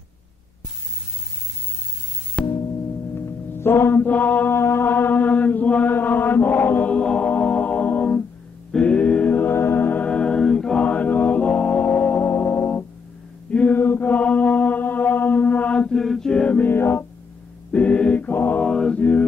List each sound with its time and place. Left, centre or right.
2.4 s music: left
3.2 s mantra: left
4.6 s mantra: left
8.7 s a sound: left
10.0 s a capella: left
10.8 s music: left
13.5 s mantra: left
13.7 s chant: left
15.9 s mantra: centre
16.6 s music: left
17.7 s mantra: left
18.3 s mantra: left
18.6 s mantra: centre
18.9 s mantra: left